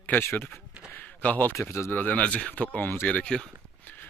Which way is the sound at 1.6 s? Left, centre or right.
Left.